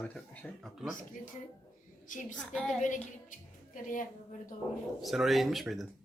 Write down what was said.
Şey, Abdullah. Bisiklete böyle girip çıktıkları yer var, böyle dolanıyor. Sen oraya inmiş miydin?